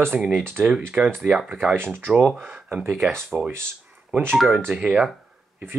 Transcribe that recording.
First thing you need to do is go into the applications drawer and pick SVoice. Once you go into here, if